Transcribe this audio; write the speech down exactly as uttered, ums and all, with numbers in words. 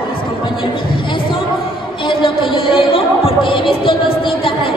Mis compañeros. Eso es lo que yo digo porque he visto distintas.